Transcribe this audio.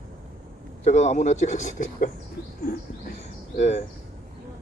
제가 아무나 찍어서 드릴까요? 예.